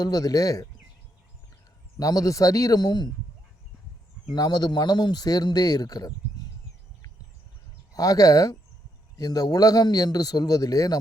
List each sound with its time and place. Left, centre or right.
0.0 s a man's voice: left
2.0 s a man's voice: left
4.3 s speech: left
7.9 s a man's voice: left